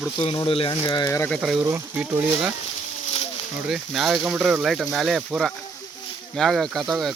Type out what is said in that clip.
ಬಿಡ್ತದ ನೋಡಲ್ಲಿ ಹೆಂಗೆ ಏರಕತ್ತಾರ ಇವರು. ಈ ಟೋಳಿ ಅದ ನೋಡ್ರಿ. ಮ್ಯಾಗ ಹಾಕೊಂಬಿಟ್ರೆ ಲೈಟ್ ಮ್ಯಾಲೆ ಪೂರ ಮ್ಯಾಗ ಕತ.